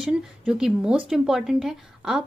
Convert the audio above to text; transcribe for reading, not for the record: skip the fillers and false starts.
जो कि most important है। आप।